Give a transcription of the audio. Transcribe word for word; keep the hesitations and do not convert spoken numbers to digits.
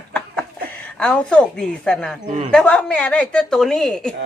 เอาโชคดีซะนะแต่ว่าแม่ได้แต่ตัวนี้